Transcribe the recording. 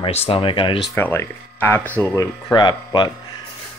My stomach, and I just felt like absolute crap. But